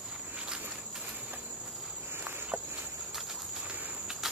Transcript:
(no speech)